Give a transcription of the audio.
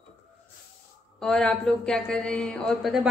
और आप लोग क्या कर रहे हैं? और पता।